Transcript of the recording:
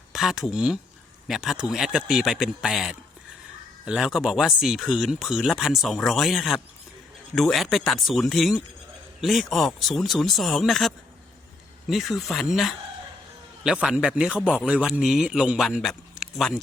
ผ้าถุงเนี่ยผ้าถุงแอดก็ตีไปเป็น 8 แล้วก็บอกว่า 4 ผืนผืนละ1,200นะครับ ดูแอดไปตัดศูนย์ทิ้ง เลขออก 002 นะครับ นี่คือฝันนะ แล้วฝันแบบนี้เขาบอกเลยวันนี้ลงวันแบบวัน